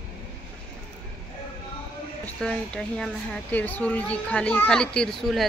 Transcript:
दोस्तों, इटा हियाँ में है त्रिशूल जी, खाली खाली त्रिशूल है।